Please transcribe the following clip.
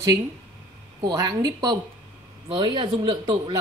Chính của hãng Nippon với dung lượng tụ là.